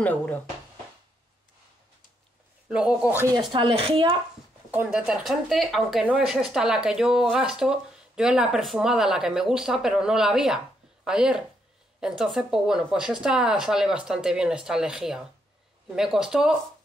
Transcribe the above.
Un euro. Luego cogí esta lejía con detergente, aunque no es esta la que yo gasto, yo es la perfumada la que me gusta, pero no la había ayer. Entonces, pues bueno, pues esta sale bastante bien, esta lejía. Me costó